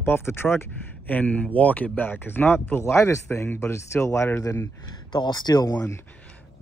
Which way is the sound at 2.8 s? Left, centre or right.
Left.